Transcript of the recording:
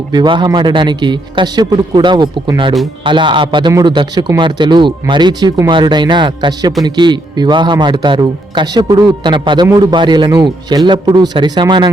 వివాహమాడడానికి కశ్యపుడు కూడా ఒప్పుకున్నాడు. అలా ఆ 13 దక్ష కుమార్తెలు మరీచి కుమారుడైన కశ్యపునికి వివాహమాడతారు. కశ్యపుడు తన 13 భార్యలను ఎల్లప్పుడూ సరిసమానంగా